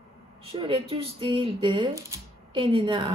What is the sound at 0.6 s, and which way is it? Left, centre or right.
Speech, centre.